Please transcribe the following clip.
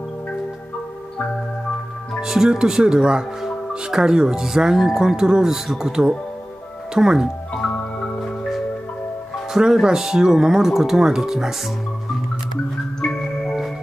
シルエットシェードは光を自在にコントロールすることともにプライバシーを守ることができます。